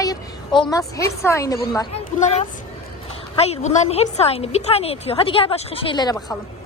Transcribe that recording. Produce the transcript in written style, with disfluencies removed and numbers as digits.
Hayır, olmaz. Hepsi aynı bunlar. Bunlar az. Hayır, bunların hepsi aynı. Bir tane yetiyor. Hadi gel başka şeylere bakalım.